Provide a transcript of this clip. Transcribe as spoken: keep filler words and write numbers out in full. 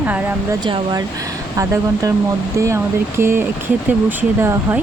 আর আমরা যাওয়ার আধা ঘন্টার মধ্যেই আমাদেরকে খেতে বসিয়ে দেওয়া হয়।